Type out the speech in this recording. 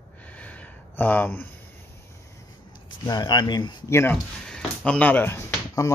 I mean, you know, I'm not a